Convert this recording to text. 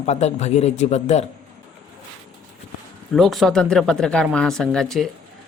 संपादक भगीरथजी बद्दर, लोकस्वातंत्र्य पत्रकार महासंघाचे.